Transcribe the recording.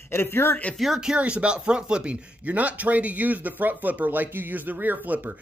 And if you're curious about front flipping, you're not trying to use the front flipper like you use the rear flipper.